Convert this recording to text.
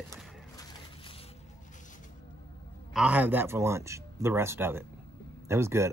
I'll have that for lunch, the rest of it. That was good.